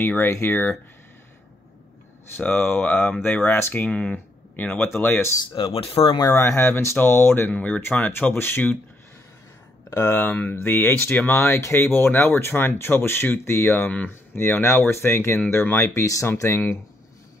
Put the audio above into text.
Right here. So they were asking, you know, what the latest, what firmware I have installed, and we were trying to troubleshoot the HDMI cable. Now we're trying to troubleshoot the, you know, now we're thinking there might be something